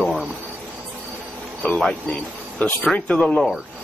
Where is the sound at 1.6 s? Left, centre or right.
Left.